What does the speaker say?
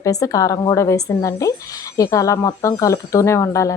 చెప్పేసి కారం కూడా వేసిందండి. ఇక అలా మొత్తం కలుపుతూనే ఉండాలి.